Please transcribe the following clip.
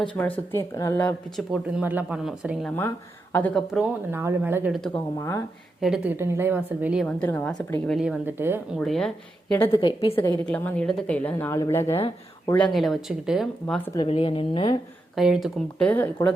மழை சுற்றி நல்லா பிச்சு போட்டு இந்த மாதிரிலாம் பண்ணணும், சரிங்களாம்மா? அதுக்கப்புறம் இந்த 4 மிளகு எடுத்துக்கோங்கம்மா. எடுத்துக்கிட்டு நிலைவாசல் வெளியே வந்துடுங்க. வாசப்படிக்கு வெளியே வந்துட்டு உங்களுடைய இடது கை, பீசு கை இருக்கலாமா, அந்த இடது கையில் அந்த 4 மிளகை உள்ளங்கையில் வச்சுக்கிட்டு வாசப்படி வெளியே நின்று கையெழுத்து கும்பிட்டு குல.